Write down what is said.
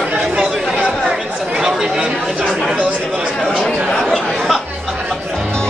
Grandfather in his apartment, and just fell asleep on his couch.